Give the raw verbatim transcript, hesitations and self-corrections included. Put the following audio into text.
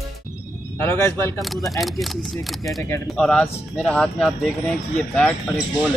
Hello guys, welcome to the M K C C cricket academy. और आज मेरे हाथ में आप देख रहे हैं कि ये बैट और एक बॉल है।